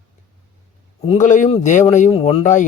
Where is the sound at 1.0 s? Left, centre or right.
Left.